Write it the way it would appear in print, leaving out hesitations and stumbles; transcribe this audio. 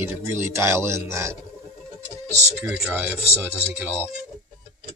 Need to really dial in that screw drive so it doesn't get all.